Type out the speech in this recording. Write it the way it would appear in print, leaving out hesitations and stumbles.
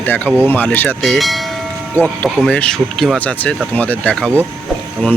দেখাবো মালয়েশিয়াতে কত রকমের শুটকি মাছ আছে, তা তোমাদের দেখাবো। তেমন।